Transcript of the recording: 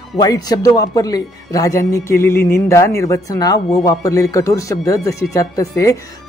White शब्द वापरले. राजांनी केलेली निंदा, निर्भत्सना व वापरलेले कठोर शब्द जसेच्या तसे.